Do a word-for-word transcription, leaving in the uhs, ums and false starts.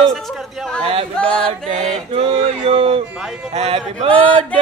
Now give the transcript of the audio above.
Happy birthday to you. Happy birthday.